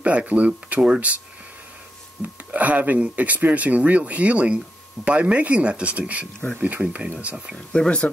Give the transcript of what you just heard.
Feedback loop towards experiencing real healing by making that distinction between pain and suffering.